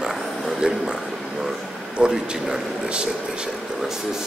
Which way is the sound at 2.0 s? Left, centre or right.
Centre.